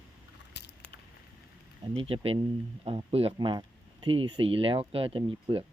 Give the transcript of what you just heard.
อันนี้จะเป็นเปลือกหมากที่สีแล้วก็จะมีเปลือก